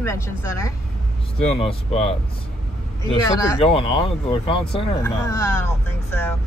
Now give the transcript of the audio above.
Convention Center. Still no spots. Is there something going on at the LeConte Center or not? I don't think so.